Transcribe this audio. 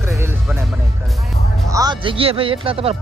Reels બનાવી બનાવી કરે. આ જગ્યાએ ભાઈ એટલા તમારે.